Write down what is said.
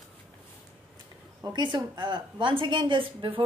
Okay, so once again, just before